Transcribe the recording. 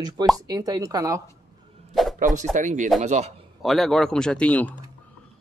Depois entra aí no canal pra vocês estarem vendo. Mas ó, olha agora como já tem.